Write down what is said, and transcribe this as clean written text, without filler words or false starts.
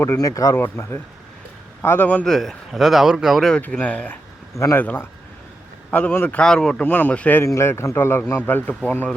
போட்டுக்கினே car ஓட்டினார். அதை வந்து அதாவது அவருக்கு அவரே வச்சுக்கின வேணாம் இதெல்லாம். அது வந்து கார் ஓட்டும்போது நம்ம ஸ்டேரிங்கில் கண்ட்ரோலாக இருக்கணும், பெல்ட்டு போடணும்.